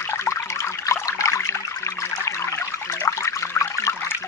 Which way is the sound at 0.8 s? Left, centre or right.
Left.